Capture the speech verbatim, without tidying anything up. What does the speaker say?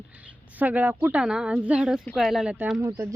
सगळा कुटाणा आणि झाडं सुकायला लागल्या, त्यामुळे तर.